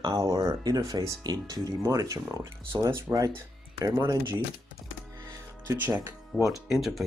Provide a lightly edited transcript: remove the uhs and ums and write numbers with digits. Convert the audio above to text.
Our interface into the monitor mode. So let's write airmon-ng to check what interface